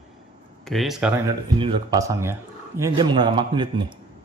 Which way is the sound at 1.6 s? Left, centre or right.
Centre.